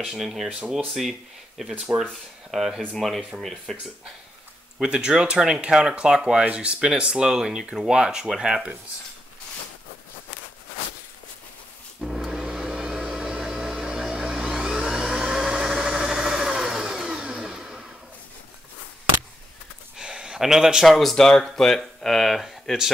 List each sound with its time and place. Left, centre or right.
0.0 s speech: centre
0.5 s speech: centre
1.6 s speech: centre
4.7 s speech: centre
12.0 s a sound: centre
20.0 s a sound: centre
20.9 s speech: centre